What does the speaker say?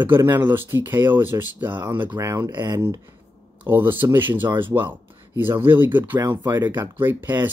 A good amount of those TKOs are on the ground, and all the submissions are as well. He's a really good ground fighter, got great pass.